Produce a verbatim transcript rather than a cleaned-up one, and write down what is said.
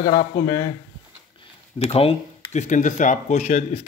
अगर आपको मैं दिखाऊं तो इसके अंदर से आपको शायद इसके।